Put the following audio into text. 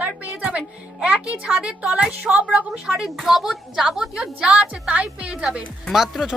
পেয়ে যাবেন। একই ছাদের তলায় সব রকম শাড়ির যাবতীয় যা আছে তাই পেয়ে যাবেন। মাত্র।